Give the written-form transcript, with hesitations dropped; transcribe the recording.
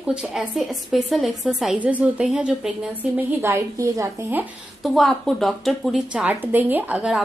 कुछ ऐसे special exercises होते हैं जो प्रेगनेंसी में ही गाइड किए जाते हैं, तो वो आपको डॉक्टर पूरी चार्ट देंगे। अगर आप